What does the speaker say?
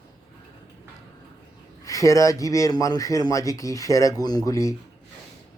সেরা জীবের মানুষের মাঝে কি সেরা গুণগুলি?